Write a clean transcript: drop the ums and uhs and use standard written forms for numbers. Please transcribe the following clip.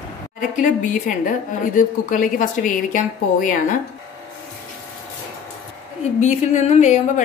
1/2 kilo beef ഉണ്ട്. ഇത് കുക്കറിലേക്ക് ഫസ്റ്റ് വേവിക്കാൻ പോവുകയാണ്. ഈ ബീഫിൽ നിന്നും വേവുമ്പോൾ